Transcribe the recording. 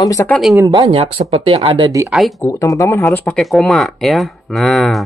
Kalau misalkan ingin banyak seperti yang ada di iQOO, teman-teman harus pakai koma ya. Nah,